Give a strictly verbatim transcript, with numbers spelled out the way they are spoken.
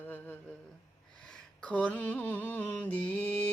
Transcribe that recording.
คนดี